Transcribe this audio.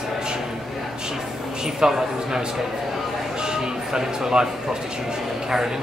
She felt like there was no escape for her. She fell into a life of prostitution and carried.